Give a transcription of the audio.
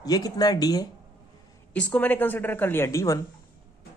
ये कितना है, डी है, इसको मैंने कंसिडर कर लिया D1।